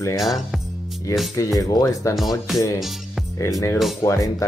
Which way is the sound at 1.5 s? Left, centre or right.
Left.